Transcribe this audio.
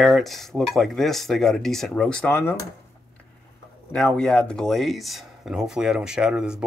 Carrots look like this. They got a decent roast on them. Now we add the glaze, and hopefully I don't shatter this bowl.